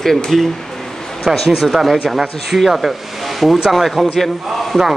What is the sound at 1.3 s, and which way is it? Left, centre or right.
Speech, centre.